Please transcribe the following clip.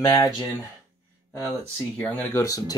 Imagine, let's see here. I'm going to go to some